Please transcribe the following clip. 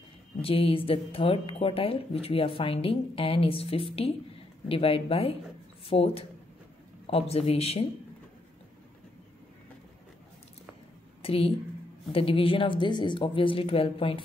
J is the third quartile which we are finding, n is 50 divided by fourth observation 3. The division of this is obviously 12.5.